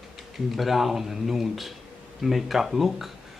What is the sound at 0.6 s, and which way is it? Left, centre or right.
Speech, centre.